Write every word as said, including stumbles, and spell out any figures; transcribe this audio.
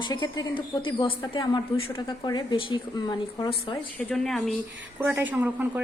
সেক্ষেত্রে কিন্তু প্রতি বস্তাতে আমার দুইশো টাকা করে বেশি মানে খরচ হয়, সেজন্য আমি পুরোটাই সংরক্ষণ করে।